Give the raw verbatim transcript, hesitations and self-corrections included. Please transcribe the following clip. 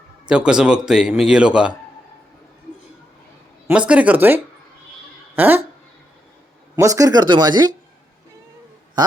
तो कसं बघतोय मी गेलो का? मस्करी करतोय? हा, मस्करी करतोय माझी.